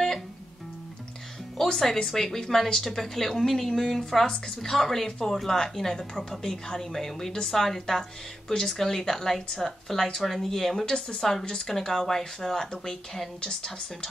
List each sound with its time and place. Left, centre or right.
1.7 s a woman's voice: centre
10.9 s a woman's voice: centre